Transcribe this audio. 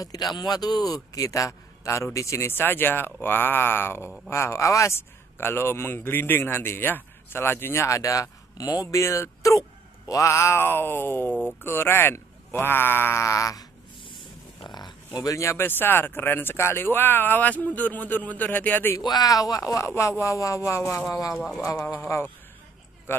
Tidak muat tuh, kita taruh di sini saja. Wow, wow, awas kalau menggelinding nanti ya. Selanjutnya ada mobil truk. Wow, keren. Wah, mobilnya besar, keren sekali. Wow, awas mundur, mundur, mundur, hati-hati. Wow, wow, wow, wow, wow, wow, wow, wow, wow, wow, wow, wow, wow.